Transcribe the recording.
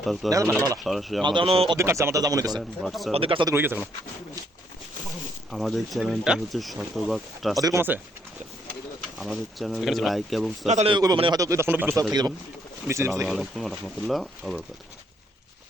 দরকার হলে সরাসরি মালটা এখনো অর্ধেক কাটছে, আমার যা মনে হইতেছে। হোয়াটসঅ্যাপে। অর্ধেক কাটছে, অর্ধেক রয়ে গেছে এখনো। আমাদের চ্যানেলটা হচ্ছে শতভাগ ট্রাস্টেড। অর্ধেক কম আছে। আমাদের চ্যানেলে এখানে ছিল। লাইক এবং না, তাহলে ওই মানে হয়তো 10, 15, 20 বস্তা থেকে যাবো। 20, 30 বস্তা থেকে যাবো। আসসালামু আলাইকুম রহমতুল্লাহ আবরকাত।